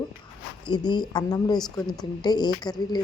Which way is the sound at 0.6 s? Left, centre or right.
Centre.